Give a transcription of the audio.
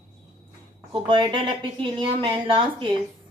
Cuboidal epithelium and last is